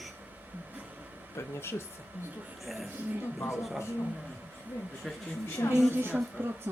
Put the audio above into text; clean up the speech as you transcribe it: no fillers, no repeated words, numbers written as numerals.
Pewnie wszyscy. Mało. 50%.